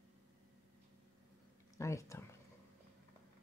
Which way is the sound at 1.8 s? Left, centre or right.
Centre.